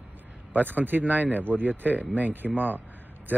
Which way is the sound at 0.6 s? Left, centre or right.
Right.